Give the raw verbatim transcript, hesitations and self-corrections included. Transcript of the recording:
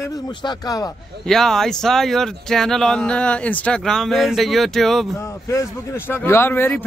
Name is Mushtaq Kawa. Yeah, I saw your channel on uh, Instagram and YouTube. Uh, Facebook, Instagram. You are very.